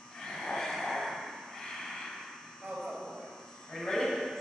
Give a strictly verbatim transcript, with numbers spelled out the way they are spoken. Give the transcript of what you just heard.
Are you ready?